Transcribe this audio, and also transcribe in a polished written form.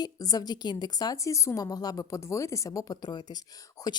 Завдяки індексації сума могла би подвоїтись або потроїтись. Хоча